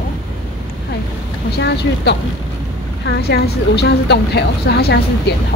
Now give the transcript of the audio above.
嗨，我现在去动，我现在是动 tail，所以它现在是点头。